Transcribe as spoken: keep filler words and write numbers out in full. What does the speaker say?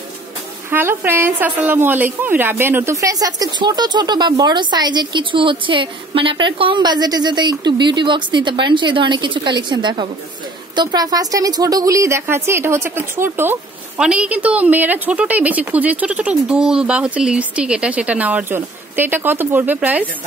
Hello friends, আসসালামু আলাইকুম, আমি রাবেয়া নূর। তো ফ্রেন্ডস, আজকে ছোট ছোট বা বড় সাইজের কিছু হচ্ছে, মানে আপনার কম বাজেটে যাতে একটু বিউটি বক্স নিতে পারেন সেই ধরনের কিছু কালেকশন দেখাবো। তো ফার্স্ট আমি ছোটগুলি দেখাচ্ছি। এটা হচ্ছে একটা ছোট, অনেকে কিন্তু মেয়েরা ছোটটাই বেশি খুঁজে, ছোট ছোট দুল বা হচ্ছে লিপস্টিক এটা সেটা নেওয়ার জন্য। তো এটা কত পড়বে প্রাইস?